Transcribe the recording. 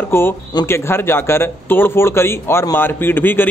को उनके घर जाकर तोड़फोड़ करी और मारपीट भी करी।